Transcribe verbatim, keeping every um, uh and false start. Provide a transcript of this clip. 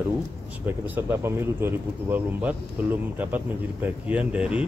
Sebagai peserta pemilu dua ribu dua puluh empat belum dapat menjadi bagian dari.